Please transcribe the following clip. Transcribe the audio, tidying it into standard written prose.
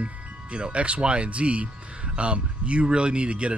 X, Y, and Z, you really need to get it.